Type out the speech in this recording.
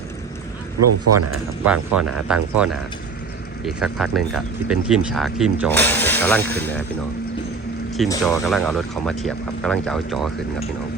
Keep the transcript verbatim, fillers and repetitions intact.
ลงฟ้อหนาครับว่างฟ้อหนาตั้งฟ้อหนา อีกสักพักหนึ่งครับที่เป็นทีมฉากทีมจอครับกำลังขึ้นนะครับพี่น้อง ทีมจอกำลังเอารถเขามาเทียบครับกำลังจะเอาจอขึ้นครับพี่น้อง